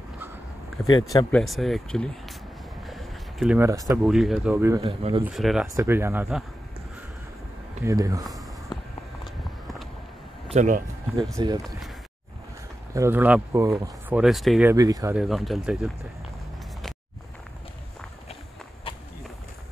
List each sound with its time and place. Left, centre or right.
0.8 s speech: centre
1.4 s speech: centre
4.8 s speech: right
5.2 s speech: centre
7.8 s speech: centre
8.7 s a sound: centre
9.2 s a sound: centre
10.5 s speech: right
11.3 s speech: centre
12.9 s speech: centre
18.9 s run: centre